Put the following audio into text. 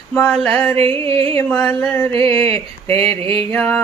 மலரே மலரே தெரியா.